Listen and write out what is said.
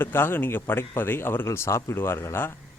நீங்கள் படைப்பதை அவர்கள் சாப்பிடுவார்களா?